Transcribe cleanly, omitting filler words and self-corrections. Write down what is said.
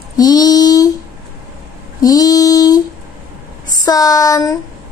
一、一、三。